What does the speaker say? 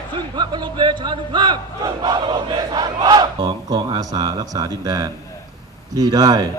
ซึ่งพระบรมเดชานุภาพ ของกองอาสารักษาดินแดน ที่ได้